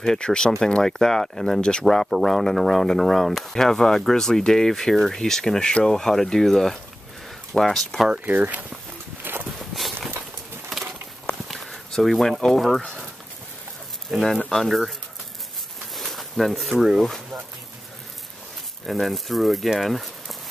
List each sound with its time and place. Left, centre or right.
0.0 s speech: centre
8.3 s speech: right
9.2 s walk: right
9.6 s walk: centre
11.4 s a sound: centre
11.9 s speech: centre
14.1 s speech: centre
15.9 s a sound: centre
18.9 s speech: centre